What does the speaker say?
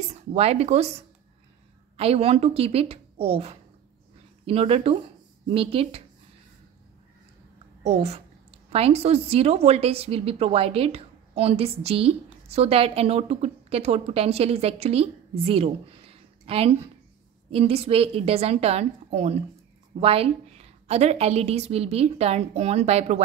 Why? Because I want to keep it off in order to make it off. Fine. So 0 voltage will be provided on this G so that anode to cathode potential is actually 0, and in this way it doesn't turn on, while other LEDs will be turned on by providing.